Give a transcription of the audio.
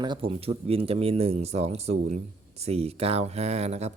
นะครับผมชุดวินจะมี 1 2 0 4 9 5 นะครับ